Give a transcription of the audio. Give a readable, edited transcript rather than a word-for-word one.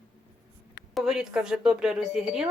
Сковорідка вже добре розігріла.